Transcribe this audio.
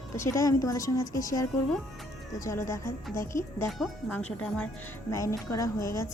তো সেটাই আমি তোমাদের সঙ্গে আজকে শেয়ার করব। তো চলো দেখো মাংসটা আমার ম্যারিনেট করা হয়ে গেছে।